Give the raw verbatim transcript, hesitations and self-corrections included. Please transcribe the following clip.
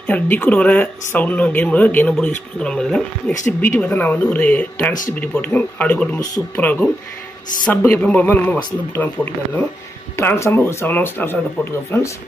டிக்கூட வர sound gain போட gain board use பண்ணிக்கலாம் நம்ம இதில். நெக்ஸ்ட்டு பீட்டு பார்த்தா நான் வந்து ஒரு டிரான்ஸ்ட் பீட்டு போட்டிருக்கேன். ஆடியோ ரொம்ப சூப்பராக இருக்கும். சப்புக்கு எப்பயும் போகாமல் நம்ம வசந்த போட்டு தான் போட்டிருக்கேன். அதில் ட்ரான்ஸ்ஃபார்மர் ஒரு seven hours transformer போட்டிருக்கேன் ஃப்ரெண்ட்ஸ்.